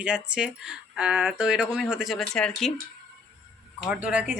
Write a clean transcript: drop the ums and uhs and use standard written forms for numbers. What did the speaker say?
যাচ্ছে। তো এরকমই হতে চলেছে আর কি। ঘর দোর আর কি।